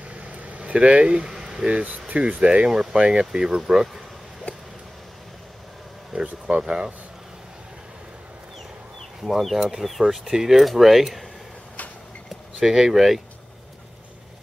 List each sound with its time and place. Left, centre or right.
0.1 s a sound: right; by 1.7 s centre
1.7 s speech: right; by 4.0 s centre
4.5 s a sound: left
6.2 s speech: right
6.6 s speech: centre
9.2 s speech: centre
12.6 s speech: centre